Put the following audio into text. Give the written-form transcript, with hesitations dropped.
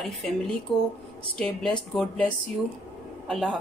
Family को। Stay blessed, God bless you. Allah.